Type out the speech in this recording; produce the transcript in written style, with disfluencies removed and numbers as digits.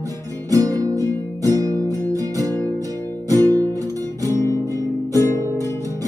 (no speech)